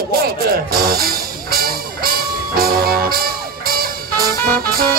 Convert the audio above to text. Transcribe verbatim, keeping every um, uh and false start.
Walker.